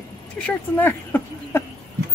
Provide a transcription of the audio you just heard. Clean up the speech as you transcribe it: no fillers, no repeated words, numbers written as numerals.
Two shirts in there.